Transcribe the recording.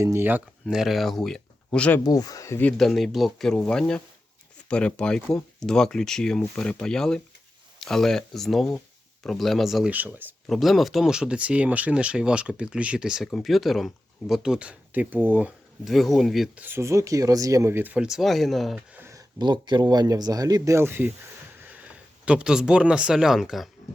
Ніяк не реагує. Уже був відданий блок керування в перепайку, два ключі йому перепаяли, але знову проблема залишилась. Проблема в тому, що до цієї машини ще й важко підключитися комп'ютером, бо тут, типу, двигун від Suzuki, роз'єми від Volkswagen, блок керування взагалі Delphi. Тобто зборна солянка.